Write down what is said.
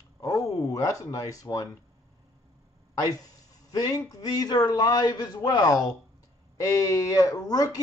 Oh, that's a nice one. I think these are live as well. A rookie.